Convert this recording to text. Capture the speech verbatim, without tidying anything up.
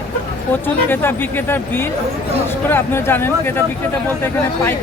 প্রচুর ক্রেতা বিক্রেতার ভিড়। বিশেষ করে আপনারা জানেন, ক্রেতা বিক্রেতা বলতে এখানে পাইকারি।